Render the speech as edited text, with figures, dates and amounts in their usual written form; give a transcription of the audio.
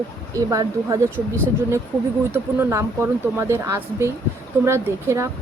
এবার 2024-এর জন্য খুবই গুরুত্বপূর্ণ নামকরণ তোমাদের আসবেই, তোমরা দেখে রাখো।